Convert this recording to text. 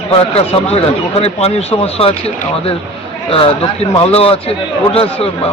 ফারাক্কা সামশেরগঞ্জ, ওখানে পানির সমস্যা আছে, আমাদের দক্ষিণ মালদাও আছে, ওটা।